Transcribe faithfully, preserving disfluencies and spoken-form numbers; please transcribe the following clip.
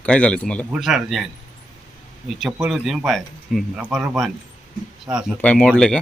काय झाले तुम्हाला? भुसाड न्यायला चप्पल होती ना पायात. हं, हं. रपा रपाने सहा मग पाय मोडले का?